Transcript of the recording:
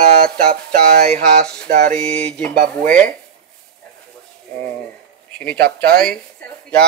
Capcay khas dari Zimbabwe. Sini capcay. Ya.